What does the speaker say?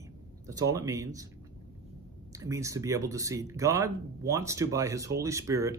That's all it means. It means to be able to see. God wants to, by his Holy Spirit,